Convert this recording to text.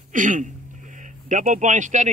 Double-blind study.